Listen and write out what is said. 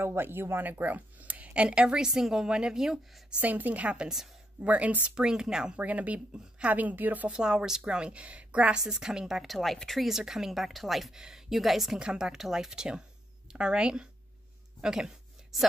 What you want to grow. And every single one of you, same thing happens. We're in spring now. We're going to be having beautiful flowers growing. Grass is coming back to life. Trees are coming back to life. You guys can come back to life too. All right? Okay. So.